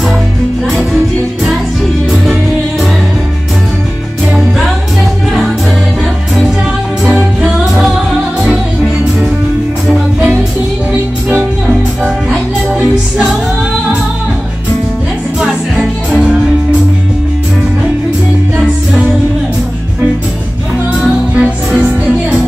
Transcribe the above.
Like we did last year. Yeah, round and round and up and down we go again. Oh, baby, make me know I love you so. Let's twist again, like we did last summer. Come on, let's twist again.